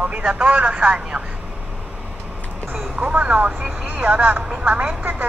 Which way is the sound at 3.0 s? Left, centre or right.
Right.